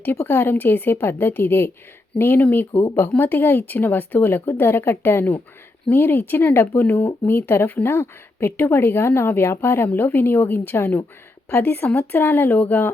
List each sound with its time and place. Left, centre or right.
0.3 s speech: left